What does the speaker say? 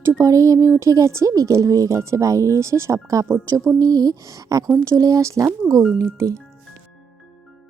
একটু পরেই আমি উঠে গেছি, বিকেল হয়ে গেছে। বাইরে এসে সব কাপড় চোপড় নিয়ে এখন চলে আসলাম গরু নিতে।